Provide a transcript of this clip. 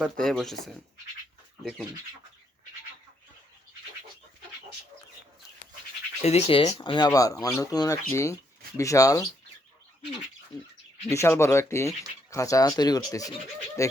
পাড়তে বসেছে, দেখুন। এদিকে আমি আবার আমার নতুন একটি বিশাল বিশাল বড় একটি খাঁচা তৈরি করতেছি।